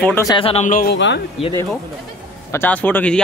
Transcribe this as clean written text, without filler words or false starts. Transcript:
Photo session हम लोगों का, ये देखो 50 फोटो खींची।